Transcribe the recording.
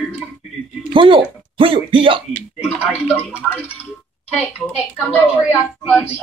Hey, come to tree up close.